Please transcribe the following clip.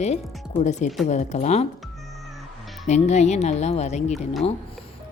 கூட சேர்த்து வதக்கலாம். வெங்காயம் நல்லா வதங்கிடணும்.